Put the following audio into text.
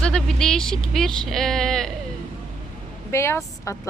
Burada da bir değişik bir beyaz atlas.